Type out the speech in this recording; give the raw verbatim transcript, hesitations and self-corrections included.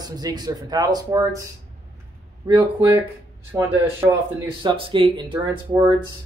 From Zeke Surf and Paddle Sports. Real quick, just wanted to show off the new SUPSkate endurance boards.